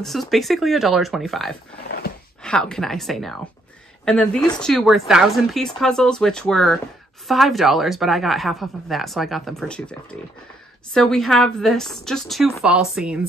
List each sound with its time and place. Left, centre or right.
0.0 s a woman's voice: centre